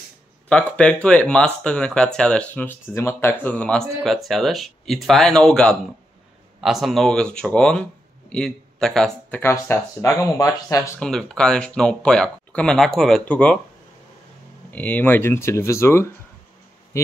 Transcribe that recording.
Това коперто е масата, на която сядаш. Всъщност ти взимат такса за масата, която сядаш. И това е много гадно. Аз съм много разочарован и така ще сега си лягам, обаче сега ще искам да ви покажа нещо много по-яко. Тук има една клавиатура и има един телевизор.